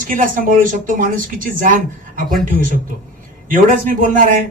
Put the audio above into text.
माणुसकीला सांभाळू शकतो, माणुसकीची जाण आपण ठेवू शकतो. एवढंच मी बोलणार आहे.